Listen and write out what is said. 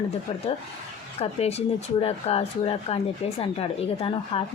దుప్పటితో కప్పేసింది చూడక్క చూడక్క అని చెప్పేసి అంటాడు. ఇక తను.